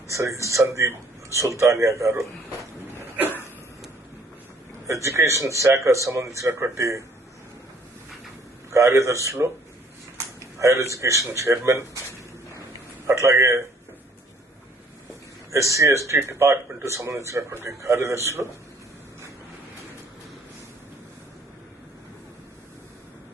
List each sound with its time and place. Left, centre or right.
0.1 s a man's voice: right
5.0 s a man's voice: right
8.7 s a man's voice: right
10.6 s a man's voice: right
13.1 s a man's voice: right
15.5 s a man's voice: right